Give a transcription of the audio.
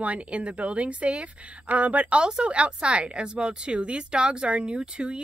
In the building safe, but also outside as well too. These dogs are new to you.